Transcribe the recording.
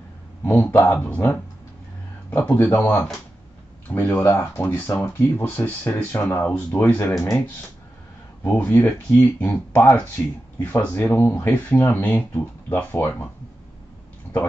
montados, né? Para poder dar uma melhorar a condição aqui, você selecionar os dois elementos, vou vir aqui em parte e fazer um refinamento da forma. Então